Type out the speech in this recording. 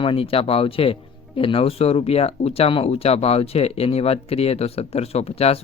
નીચા ભાવ છે એ 900 રૂપિયા, ઊંચામાં ઊંચા ભાવ છે એની વાત કરીએ તો 1750.